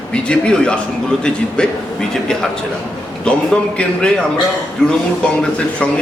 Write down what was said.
BJP ওই আসনগুলোতে জিতবে, BJP হারছে না। দমদম কেন্দ্রে আমরা তৃণমূল কংগ্রেসের সঙ্গে।